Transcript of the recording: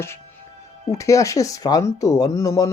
উঠে আসে শ্রান্ত অন্যমন।